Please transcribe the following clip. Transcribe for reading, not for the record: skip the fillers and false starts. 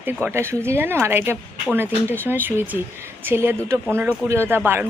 কটায় শুয়েছি জানো? 2:30 2:45-র সময় শুয়েছি। ছেলে 2:15-20 তা বারণ।